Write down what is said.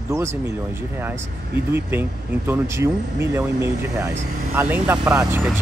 12 milhões de reais e do IPEM em torno de 1,5 milhão de reais. Além da prática de